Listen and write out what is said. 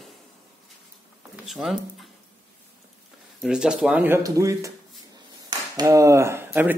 This one. There is just one, you have to do it every